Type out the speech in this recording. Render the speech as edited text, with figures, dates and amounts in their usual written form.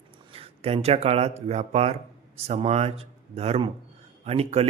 त्यांच्या काळात व्यापार, समाज, धर्म आणि कले.